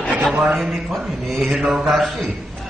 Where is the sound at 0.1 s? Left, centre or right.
Right.